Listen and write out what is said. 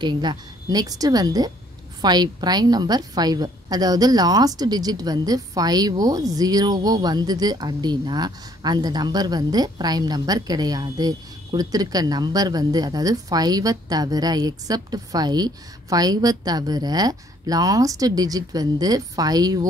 ஓகேங்களா? நெக்ஸ்ட்டு வந்து 5, prime number 5, அதாவது லாஸ்ட் டிஜிட் வந்து 5ஓ 0வோ வந்தது அப்படின்னா அந்த நம்பர் வந்து ப்ரைம் நம்பர் கிடையாது. கொடுத்துருக்க நம்பர் வந்து, அதாவது 5ஐ தவிர, எக்ஸப்ட் 5, 5ஐ தவிர லாஸ்ட் டிஜிட் வந்து 5.